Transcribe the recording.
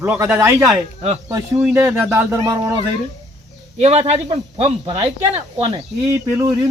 Block કદાચ આવી જાય તો શું એને દાલદર મારવાનો થઈ રે? એ વાત સાચી, પણ ફોર્મ ભરાય કે ને ઓને? એ પેલું રહ્યું.